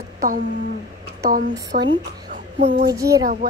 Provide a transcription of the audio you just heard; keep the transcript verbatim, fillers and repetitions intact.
Tom Thompson menguji robot.